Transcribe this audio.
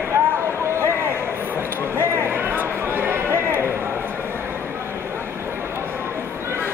Fucking.